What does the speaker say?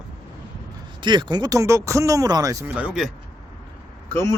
뒤에 공구통도 큰 놈으로 하나 있습니다. 여기.